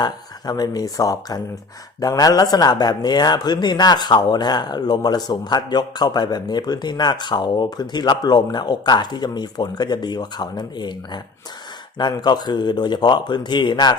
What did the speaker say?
ถ้าไม่มีสอบกัน ดังนั้นลักษณะแบบนี้ฮะพื้นที่หน้าเขานะฮะลมมรสุมพัดยกเข้าไปแบบนี้ พื้นที่หน้าเขาพื้นที่รับลมนะโอกาสที่จะมีฝนก็จะดีกว่าเขานั่นเองนะฮะ นั่นก็คือโดยเฉพาะพื้นที่หน้า